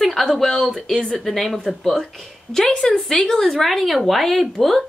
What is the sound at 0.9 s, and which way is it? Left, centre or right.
Speech, left.